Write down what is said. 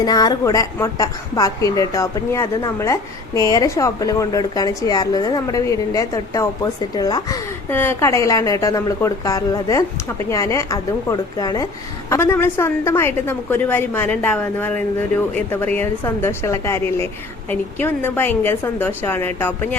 16 കൂടെ മുട്ട ബാക്കിയുണ്ട് കേട്ടോ. അപ്പം ഇനി അത് നമ്മൾ നേരെ ഷോപ്പിൽ കൊണ്ടു കൊടുക്കുകയാണ് ചെയ്യാറുള്ളത്. നമ്മുടെ വീടിന്റെ തൊട്ട് ഓപ്പോസിറ്റുള്ള കടയിലാണ് കേട്ടോ നമ്മൾ കൊടുക്കാറുള്ളത്. അപ്പം ഞാൻ അതും കൊടുക്കുകയാണ്. അപ്പം നമ്മൾ സ്വന്തമായിട്ട് നമുക്കൊരു വരുമാനം ഉണ്ടാവുക എന്ന് പറയുന്നത് ഒരു എന്താ പറയുക, ഒരു സന്തോഷമുള്ള കാര്യമല്ലേ. എനിക്കും ഇന്ന് ഭയങ്കര സന്തോഷമാണ് കേട്ടോ. അപ്പം ഞാൻ